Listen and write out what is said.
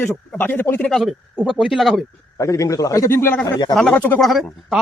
বাকি যে পলিথিনের কাজ হবে, উপরে পলিথিন লাগা হবে, কালকে বিমগুলো লাগা হবে, রান্না করার চৌকা করা হবে।